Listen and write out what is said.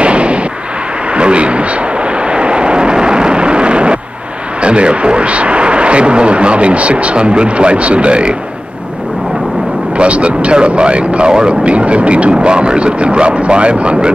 Marines, and Air Force, capable of mounting 600 flights a day, plus the terrifying power of B-52 bombers that can drop 500.